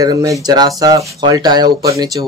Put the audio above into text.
में जरा सा फॉल्ट आया, ऊपर नीचे।